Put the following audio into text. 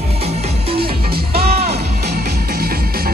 3.